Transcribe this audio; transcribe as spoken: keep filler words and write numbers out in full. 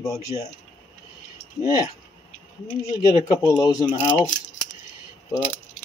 Bugs yet. Yeah, I usually get a couple of those in the house, but.